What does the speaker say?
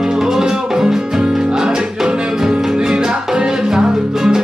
আরেকজনে মন্দিরাতে তাল তোলে।